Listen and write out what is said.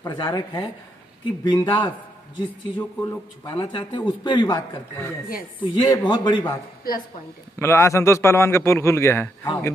प्रचारक है कि बिंदास जिस चीजों को लोग छुपाना चाहते हैं उस पर भी बात करते हैं। तो ये बहुत बड़ी बात है, प्लस पॉइंट है। मतलब आज संतोष पहलवान का पोल खुल गया है। हाँ।